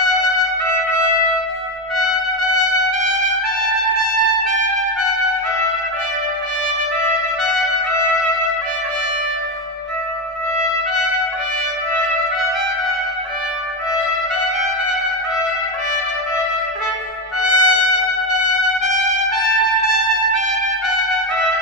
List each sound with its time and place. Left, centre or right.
0.7 s trumpet: right
7.4 s trumpet: centre
7.9 s music: right
17.5 s trumpet: right